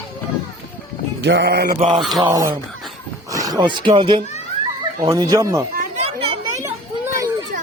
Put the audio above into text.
Gel bakalım. Hoş geldin. Oynayacak mı? Ben böyle bunu oynayacağım.